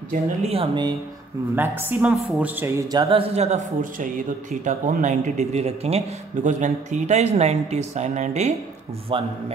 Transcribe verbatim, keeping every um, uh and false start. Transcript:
Generally हमें maximum force चाहिए, ज़्यादा से ज़्यादा फोर्स चाहिए, तो थीटा को हम नाइन्टी डिग्री रखेंगे, because when theta is ninety, sine ninety one.